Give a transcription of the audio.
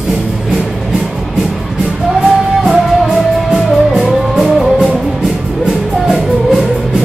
Oh,